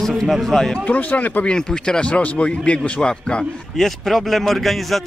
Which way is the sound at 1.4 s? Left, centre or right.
Centre.